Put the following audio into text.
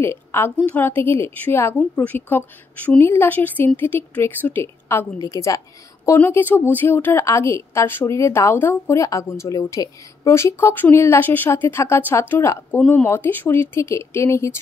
আগুন ধরাতে গেলে সেই আগুন প্রশিক্ষক সুনীল দাসের সিনথেটিক ট্রেকস্যুটে আগুন লেগে যায়। কোনো কিছু বুঝে ওঠার আগে তার শরীরে দাউ দাউ করে আগুন জ্বলে ওঠে। প্রশিক্ষক সুনীল দাসের সাথে থাকা ছাত্ররা কোনো মতে শরীর থেকে টেনে।